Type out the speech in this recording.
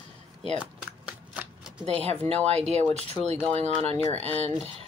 Yep. They have no idea what's truly going on on your end.